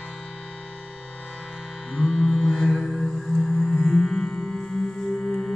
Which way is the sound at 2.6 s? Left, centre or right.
Centre.